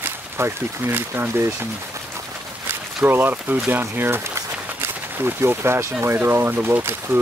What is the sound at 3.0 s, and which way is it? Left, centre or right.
Speech, right.